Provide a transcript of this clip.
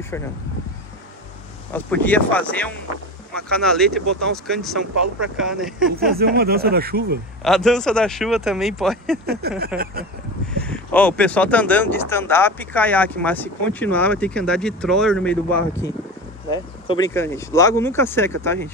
Fernando. Nós podíamos fazer uma canaleta e botar uns canos de São Paulo pra cá, né? Vamos fazer uma dança da chuva. A dança da chuva também pode. Ó, o pessoal tá andando de stand-up e caiaque, mas se continuar vai ter que andar de troller no meio do barro aqui, né? Tô brincando, gente. Lago nunca seca, tá, gente?